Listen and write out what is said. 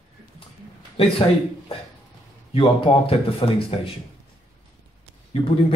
Let's say you are parked at the filling station. You put in